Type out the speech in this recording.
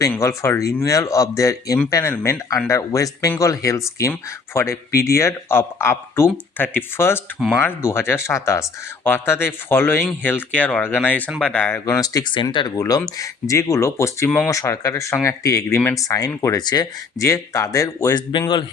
Bengal for renewal of their empanelment under West Bengal Health Scheme for a period of up to 31st March 2027। অর্থাৎ এই following health care organisation বা diagnostic সেন্টারগুলো, যেগুলো পশ্চিমবঙ্গ সরকারের সঙ্গে একটি agreement sign করেছে যে তাদের ওয়েস্ট বেঙ্গল।